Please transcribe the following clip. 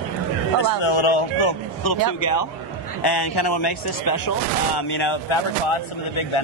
This is a little two gal. And kind of what makes this special, you know, fabric pods, some of the big benefits.